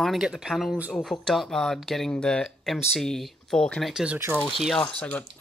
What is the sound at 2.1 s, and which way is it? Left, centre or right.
Speech, centre.